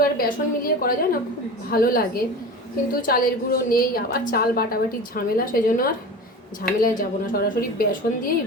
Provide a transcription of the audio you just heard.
আর বেসন মিলিয়ে করা যায় না, খুব ভালো লাগে, কিন্তু চালের গুঁড়ো নেই, আবার চাল বাটাবাটির ঝামেলা, সেজন্য আর ঝামেলায় যাব না, সরাসরি বেসন দিয়েই।